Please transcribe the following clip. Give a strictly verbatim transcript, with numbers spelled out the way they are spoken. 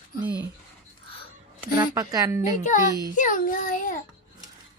นี่ รับประกันหนึ่งปี เสียงอะไรอ่ะ